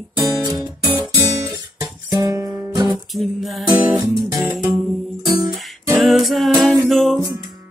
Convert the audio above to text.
Through night and day, 'cause I know.